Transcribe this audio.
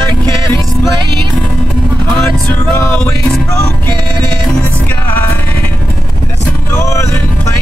I can't explain. Hearts are always broken in the sky. As the northern